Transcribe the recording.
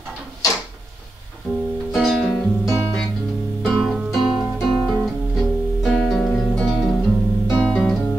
(no speech)